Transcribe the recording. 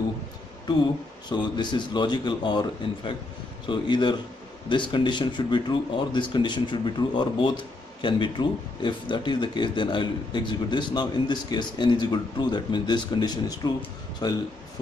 2. So this is logical OR in fact. So either this condition should be true or this condition should be true, or both can be true. If that is the case, then I will execute this. Now in this case n is equal to true, that means this condition is true. So I'll